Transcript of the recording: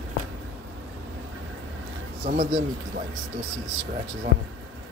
Some of them you can like still see the scratches on them.